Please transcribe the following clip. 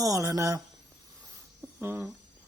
แล้วนะ